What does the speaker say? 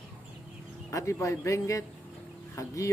Adi bai benget, hagio.